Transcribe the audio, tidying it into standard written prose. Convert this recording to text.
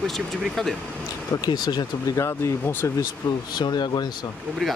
Com esse tipo de brincadeira. Ok, sargento, obrigado e bom serviço para o senhor e a guarnição. Obrigado.